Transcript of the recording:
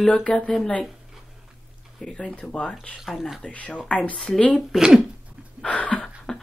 Look at him like, you're going to watch another show. I'm sleeping.